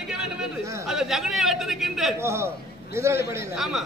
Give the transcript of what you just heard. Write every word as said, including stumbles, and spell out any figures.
வேண்டும் என்று அந்த ஜகனையை வைத்திருக்கின்றேன். ஓஹோ, எதிராளி படையில. ஆமா.